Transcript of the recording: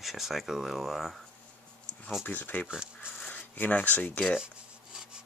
It's just like a little whole piece of paper. You can actually get.